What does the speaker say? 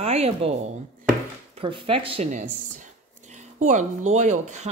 Reliable, perfectionists who are loyal,